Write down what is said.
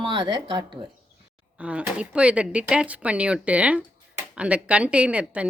அதை காட்டுவேன். இப்போ இதை டிட்டாச் பண்ணி விட்டு அந்த கண்டெய்னர் தனி.